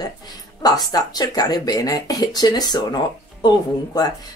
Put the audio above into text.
Basta cercare bene e ce ne sono ovunque.